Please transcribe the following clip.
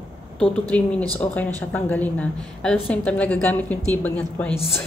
2 to 3 minutes, okay na siya, tanggalin na. At the same time, nagagamit yung tea bag niya twice.